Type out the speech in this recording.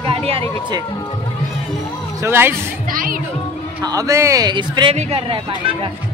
गाड़ी आ रही पीछे। सो गाइस अबे स्प्रे भी कर रहा है पानी का।